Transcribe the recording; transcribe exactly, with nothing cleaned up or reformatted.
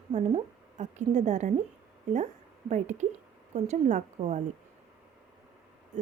మనము ఆ కింద దారాన్ని ఇలా బయటికి కొంచెం లాక్కోవాలి.